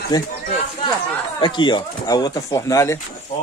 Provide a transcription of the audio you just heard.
Né? Aqui, ó, a outra fornalha.